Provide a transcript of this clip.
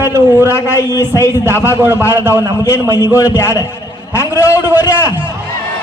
ಊರಾಗ ಈ ಸೈಡ್ ದಾಬಾಗಳು ಬಾಳ ಅದಾವ, ನಮ್ಗೇನ್ ಮನಿಗಳು ಬ್ಯಾಡ. ಹೆಂಗ್ರಿ ಹುಡುಗರ್ಯ?